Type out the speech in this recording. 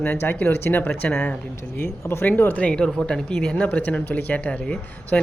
ஜாக்கியில் ஒரு சின்ன பிரச்சனை அப்படின்னு சொல்லி. அப்போ ஃப்ரெண்டு ஒருத்தர் என்கிட்ட ஒரு ஃபோட்டோ அனுப்பி இது என்ன பிரச்சனைன்னு சொல்லி கேட்டார். ஸோ.